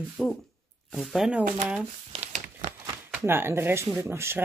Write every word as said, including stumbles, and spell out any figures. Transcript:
Oeh, opa en oma. Nou, en de rest moet ik nog schrijven.